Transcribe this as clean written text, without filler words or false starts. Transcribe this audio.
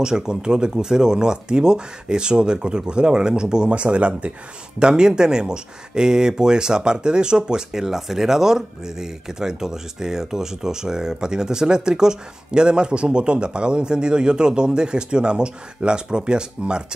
El control de crucero o no activo. Eso del control de crucero hablaremos un poco más adelante. También tenemos, pues aparte de eso, pues el acelerador que traen todos estos patinetes eléctricos y además pues un botón de apagado y encendido y otro donde gestionamos las propias marchas.